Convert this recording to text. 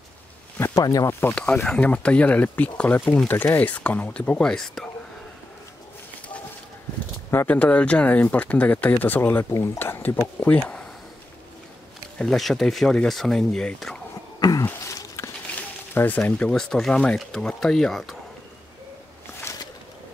E poi andiamo a potare, andiamo a tagliare le piccole punte che escono, tipo questa. Una pianta del genere è importante che tagliate solo le punte, tipo qui, e lasciate i fiori che sono indietro. Per esempio questo rametto va tagliato.